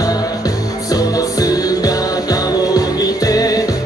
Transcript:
その姿を見て。